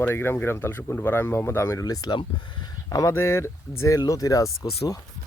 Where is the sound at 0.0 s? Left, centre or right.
Left.